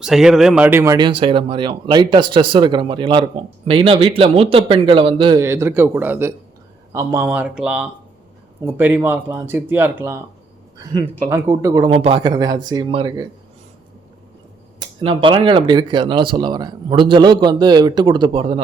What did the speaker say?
செய்கிறதே மறுபடியும் மறுபடியும் செய்கிற மாதிரியும் லைட்டாக ஸ்ட்ரெஸ் இருக்கிற மாதிரியெல்லாம் இருக்கும். மெயினாக வீட்டில் மூத்த பெண்களை வந்து எதிர்க்கக்கூடாது. அம்மாவாக இருக்கலாம், உங்கள் பெரியம்மா இருக்கலாம், சித்தியாக இருக்கலாம். இப்போல்லாம் கூட்டு குடும்பம் பார்க்குறதே அதிசயமாக இருக்குது. ஏன்னா பலன்கள் அப்படி இருக்குது, அதனால சொல்ல வரேன். முடிஞ்ச அளவுக்கு வந்து விட்டு கொடுத்து போகிறது.